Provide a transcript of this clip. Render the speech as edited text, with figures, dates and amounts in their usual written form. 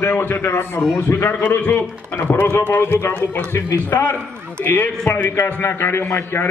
છે ત્યારે આપનો ઋણ સ્વીકાર કરું છું અને ભરોસો પાડું છું કે આપણું પશ્ચિમ વિસ્તાર એક પણ વિકાસના કાર્યમાં ક્યારે.